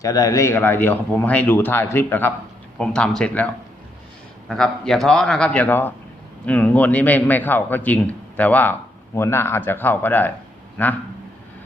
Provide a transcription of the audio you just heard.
จะได้เลขอะไรเดี๋ยวผมให้ดูท้ายคลิปนะครับ ผมทำเสร็จแล้ว นะครับ อย่าท้อนะครับ อย่าท้อ งวดนี้ไม่เข้าก็จริง แต่ว่างวดหน้าอาจจะเข้าก็ได้นะ